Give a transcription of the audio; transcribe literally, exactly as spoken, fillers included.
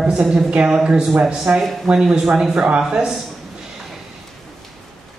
Representative Gallagher's website when he was running for office.